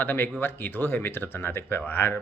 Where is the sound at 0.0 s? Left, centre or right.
Left.